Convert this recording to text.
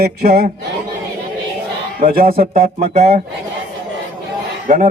ನಿರಪೇಕ್ಷ, ಪ್ರಜಾಸತ್ತಾತ್ಮಕ ಗಣ.